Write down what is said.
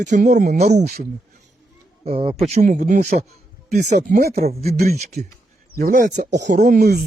Эти нормы нарушены. Почему? Потому что 50 метров від річки являється охоронною.